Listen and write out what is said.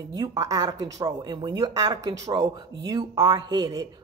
You are out of control. And when you're out of control, you are headed